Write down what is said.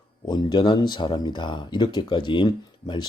온전한 사람이다. 이렇게까지.